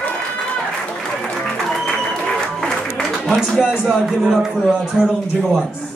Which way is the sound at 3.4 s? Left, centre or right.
Centre.